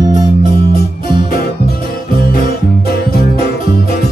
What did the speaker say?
(no speech)